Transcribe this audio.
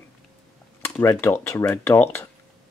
Red dot to red dot.